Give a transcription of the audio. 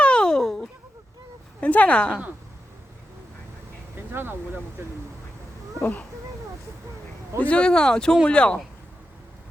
괜찮아. 괜찮아, 모자 벗겨지는 거. 이쪽에서 종 울려.